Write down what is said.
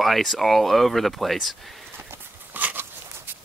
Ice all over the place.